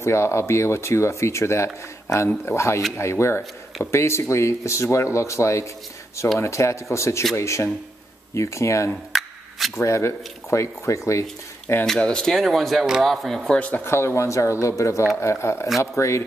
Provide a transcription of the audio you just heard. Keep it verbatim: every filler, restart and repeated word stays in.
I'll, I'll be able to uh, feature that on how you, how you wear it. But basically, this is what it looks like. So in a tactical situation, you can grab it quite quickly. And uh, the standard ones that we're offering, of course, the color ones are a little bit of a, a, an upgrade.